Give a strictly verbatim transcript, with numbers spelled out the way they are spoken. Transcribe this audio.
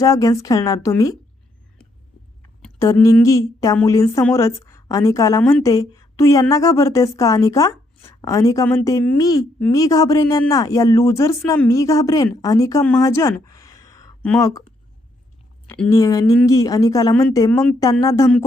Against खेळणार तुम्ही? तर निंगी त्या मुलींसमोरच अनिकाला म्हणते, तू यांना घाबरतेस का अनिका? अनिका म्हणते, मी मी घाबरेन यांना, या लुजर्सना मी घाबरेन, अनिका महाजन. मग नि निंगी अनिकाला म्हणते, मग त्यांना धमकव.